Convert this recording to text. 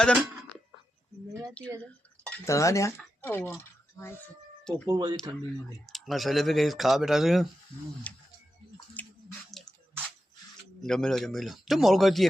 તમે તને બપોર વાગે ઠંડી નથી. હા, શૈલેષભાઈ કઈ ખાવા બેઠા છે. જમી લો, જમી લો. તો મોડું કરતી.